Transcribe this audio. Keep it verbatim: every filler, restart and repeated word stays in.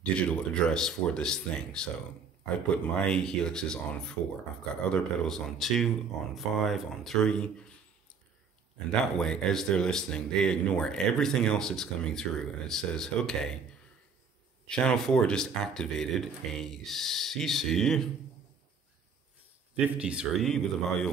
digital address for this thing. So I put my Helixes on four. I've got other pedals on two, on five, on three. And that way, as they're listening, they ignore everything else that's coming through. And it says, okay, channel four just activated a C C fifty-three with a value of